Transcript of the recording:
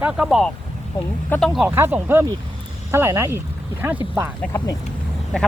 ก็บอกผมก็ต้องขอค่าส่งเพิ่มอีกเท่าไหร่นะอีก50 บาทนะครับเนี่ย นะครับ